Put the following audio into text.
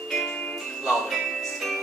Louder, please.